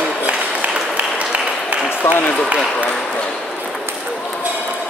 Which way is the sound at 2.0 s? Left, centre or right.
Left.